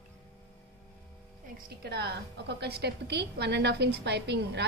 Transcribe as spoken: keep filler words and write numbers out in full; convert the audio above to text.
Next ఇక్కడ ఒక్కొక్క స్టెప్కి one and half inch piping.